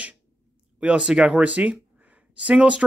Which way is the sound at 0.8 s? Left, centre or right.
Right.